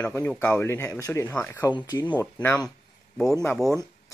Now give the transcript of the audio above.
Nào có nhu cầu liên hệ với số điện thoại 0915 434.